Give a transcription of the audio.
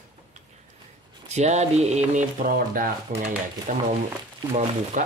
Jadi ini produknya ya, kita mau buka.